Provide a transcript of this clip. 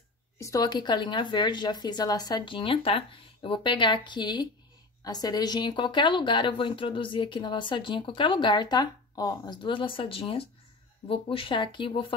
Estou aqui com a linha verde, já fiz a laçadinha, tá? Eu vou pegar aqui a cerejinha em qualquer lugar, eu vou introduzir aqui na laçadinha, em qualquer lugar, tá? Ó, as duas laçadinhas. Vou puxar aqui, vou